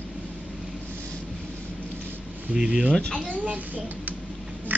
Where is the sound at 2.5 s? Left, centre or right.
Centre.